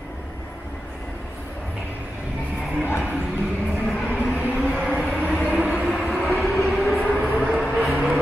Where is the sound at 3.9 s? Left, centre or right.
Left.